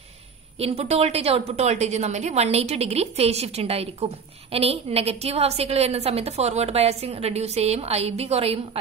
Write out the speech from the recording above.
Input voltage output voltage തമ്മിൽ 180 degree phase shift ഉണ്ടായിരിക്കും. ഇനി negative half cycle വരുന്ന സമയത്ത് forward biasing reduce ചെയ്യും, IB കുറയും.